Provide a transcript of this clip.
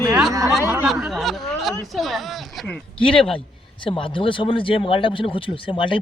কি রে ভাই, সে মাধ্যমিকের সামনে যে মালটা পিছনে ঘুরছিল, সে মালটা কি?